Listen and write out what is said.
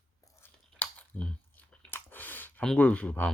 삼골 육수 반.